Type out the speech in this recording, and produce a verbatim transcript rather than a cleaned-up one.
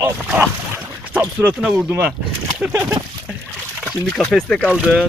Hop, ah! Tam suratına vurdum ha. Şimdi kafeste kaldın.